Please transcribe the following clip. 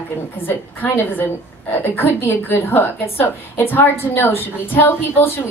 Because it kind of is it could be a good hook. And so it's hard to know, should we tell people, should we